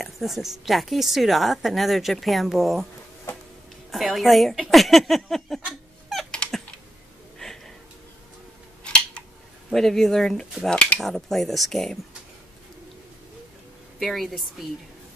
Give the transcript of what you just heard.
This is Jackie Sudhoff, another Japan Bowl player. What have you learned about how to play this game? Vary the speed.